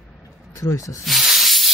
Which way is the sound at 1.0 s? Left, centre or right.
Centre.